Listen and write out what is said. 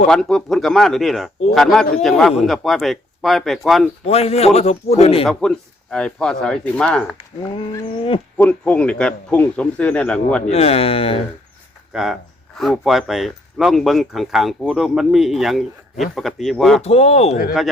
ฝันปุ๊บเพิ่นก็มาเลยเด้ล่ะ โอ้ ขันมาถึงจังหวะเพิ่นก็ปล่อยไป ปล่อยไปก่อน ปล่อยแล้วว่าถปูเดี๋ยวนี้ กับคุณไอ้พ่อสาวสิมา คุณพุ่งนี่ก็พุ่งสมซื่อนี่แหละงวดนี้ เออ ก็กูปล่อยไปลองเบิ่งข้างๆ ปูดูมันมีอีหยังผิดปกติบ่ โอ้โธ่ ก็จ